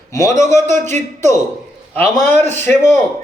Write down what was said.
মদগত চিত্ত আমার সেবক।